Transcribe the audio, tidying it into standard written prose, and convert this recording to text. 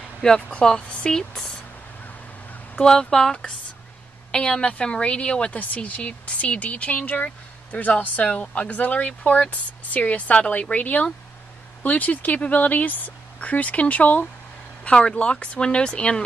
You have cloth seats, glove box, AM/FM radio with a CD changer. There's also auxiliary ports, Sirius satellite radio, Bluetooth capabilities, cruise control, powered locks, windows, and